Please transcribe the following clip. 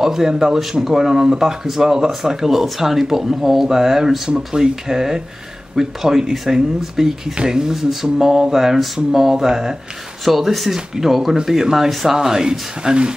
Of the embellishment going on on the back as well. That's like a little tiny buttonhole there and some applique with pointy things, beaky things, and some more there and some more there. So this is, you know, going to be at my side and